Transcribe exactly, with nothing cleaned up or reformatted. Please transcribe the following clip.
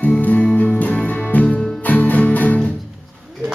(no speech)